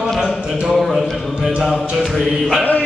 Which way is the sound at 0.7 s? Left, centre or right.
Centre.